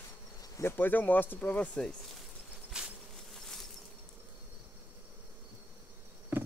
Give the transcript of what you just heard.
Depois eu mostro para vocês.